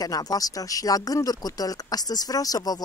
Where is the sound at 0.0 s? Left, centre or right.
Left.